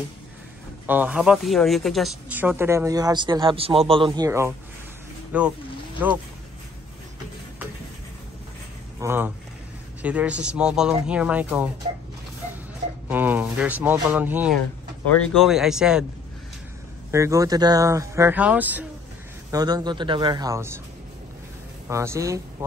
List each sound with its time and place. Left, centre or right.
0.8 s speech: centre
9.0 s speech: centre
13.1 s speech: centre
17.1 s speech: centre
21.8 s speech: centre